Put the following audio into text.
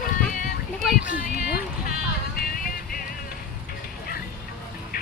นึกว่าขี่